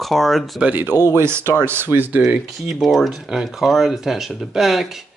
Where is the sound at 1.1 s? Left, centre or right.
Right.